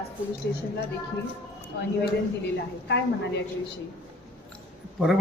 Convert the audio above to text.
Police स्टेशनला देखील निवेदन दिलेलं आहे. काय म्हणाले याच्याविषयी?